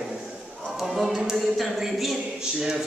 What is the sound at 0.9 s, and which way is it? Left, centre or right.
A woman's voice, centre.